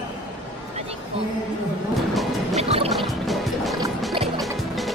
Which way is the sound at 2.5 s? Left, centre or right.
Right.